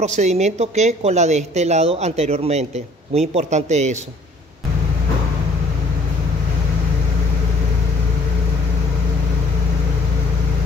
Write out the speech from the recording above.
Procedimiento que con la de este lado anteriormente. Muy importante eso.